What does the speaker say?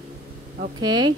Okay?